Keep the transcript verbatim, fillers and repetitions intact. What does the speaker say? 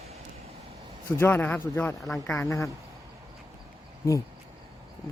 สุดยอดนะครับ สุดยอดอลังการนะครับ นี่